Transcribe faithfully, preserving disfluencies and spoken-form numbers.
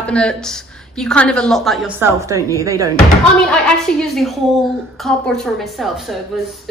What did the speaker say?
Cabinet. You kind of allot that yourself, don't you? They don't. I mean, I actually used the whole cupboard for myself, so it was.